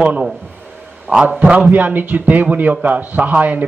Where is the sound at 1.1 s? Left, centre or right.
Centre.